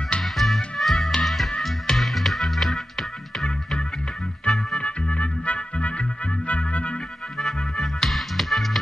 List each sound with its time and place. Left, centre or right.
0.2 s music: centre
4.7 s music: left
7.3 s music: centre